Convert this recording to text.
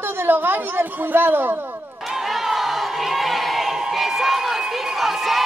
Del hogar y del cuidado. ¡Que somos 5 o 6!